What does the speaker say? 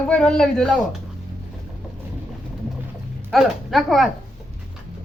ઉપર હલાવી દો, લાવો. હાલો, નાખો હાથ.